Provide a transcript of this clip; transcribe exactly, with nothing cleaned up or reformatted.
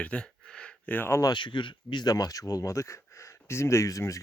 E, Allah'a şükür biz de mahcup olmadık. Bizim de yüzümüz